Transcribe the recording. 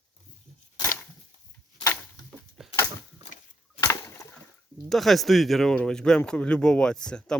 Да хай стоїть, Григорович, будемо любуватися. Там.